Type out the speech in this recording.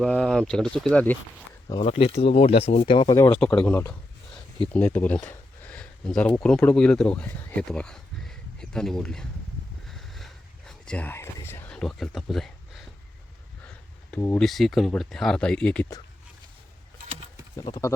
आमच्याकडे चुकी झाली. आम्हाला वाटलं इथं मोडले असं म्हणून तेव्हा आपण एवढाच तुकडा घेऊन आलो इथनं इथंपर्यंत. आणि जरा उकरून पुढं बघितलं तर बघा, हे तर बघा, इथं आणि मोडले. त्याच्या आईला त्याच्या डोक्याला तापच आहे. थोडीशी कमी पडते, अर्धा एक इथं. चला आता.